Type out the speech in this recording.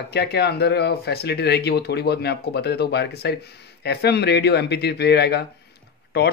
क्या क्या अंदर फैसिलिटी रहेगी वो थोड़ी बहुत मैं आपको बता देता हूँ। बाहर की side FM radio MP3 player आएगा, टॉर्च।